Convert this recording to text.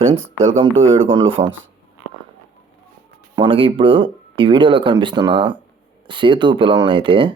Friends, welcome to Yedukondalu farms. మనకి ఇప్పుడు ఈ వీడియోలో కనిపిస్తున్న సేతు పిల్లలను అయితే.